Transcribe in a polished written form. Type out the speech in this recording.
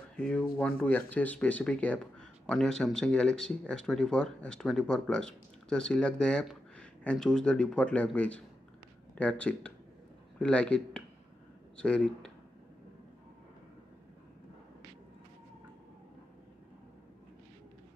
You want to access specific app on your Samsung Galaxy S24, S24 Plus. Just select the app and choose the default language. That's it. If you like it, share it.